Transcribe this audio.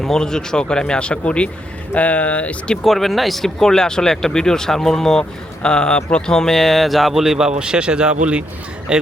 মনোযোগ সহকারে আমি আশা করি স্কিপ করবেন না। স্কিপ করলে আসলে একটা ভিডিওর সারমর্ম প্রথমে যা বলি বা শেষে যা বলি।